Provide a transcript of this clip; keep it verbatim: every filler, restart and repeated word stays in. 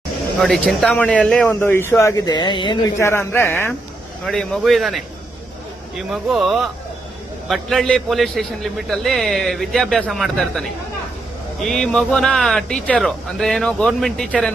ನೋಡಿ, ಚಿಂತಾಮಣಿಯಲ್ಲಿ ಒಂದು ಇಶ್ಯೂ ಆಗಿದೆ. ಏನು ವಿಚಾರ ಅಂದ್ರೆ, ನೋಡಿ, ಮಗು ಇದ್ದಾನೆ. ಈ ಮಗು ಬಟ್ಲಹಳ್ಳಿ police station limit ಅಲ್ಲಿ ವಿದ್ಯಾಭ್ಯಾಸ ಮಾಡ್ತಾ ಇರ್ತಾನೆ. ಈ ಮಗುನ ಟೀಚರು, ಅಂದ್ರೆ ಏನು, ಗೌರ್ಮೆಂಟ್ ಟೀಚರ್ ಏನ್.